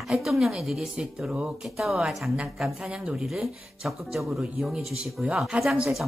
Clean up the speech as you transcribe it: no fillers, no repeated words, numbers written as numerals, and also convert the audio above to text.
활동량을 늘릴 수 있도록 캣타워와 장난감, 사냥놀이를 적극적으로 이용해 주시고요. 화장실